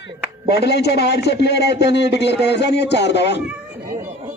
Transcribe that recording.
Boundary लाईनच्या बाहेरचे player आहेत, त्यांनी डिक्लेअर करायचं आणि या चार धावा.